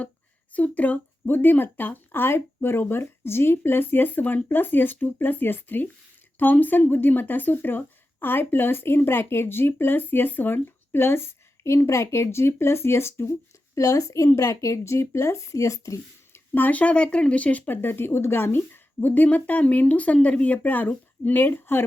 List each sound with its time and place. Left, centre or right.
0.5 s speech: left
13.7 s speech: left
16.3 s speech: left